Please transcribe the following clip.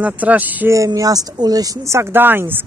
Na trasie miast Oleśnica Gdańsk.